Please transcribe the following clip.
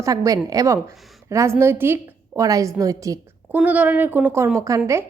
থাকবেন এবং রাজনৈতিক অরাজনৈতিক কোনো ধরনের কোনো কর্মকাণ্ডে।